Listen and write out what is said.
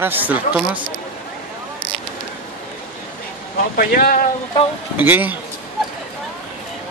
De las tomas. Vamos para allá, Gustavo. Ok.